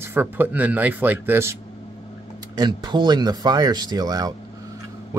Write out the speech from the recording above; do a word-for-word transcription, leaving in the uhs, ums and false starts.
For putting the knife like this and pulling the fire steel out.